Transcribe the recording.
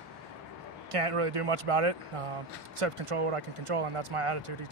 Can't really do much about it, except control what I can control, and that's my attitude each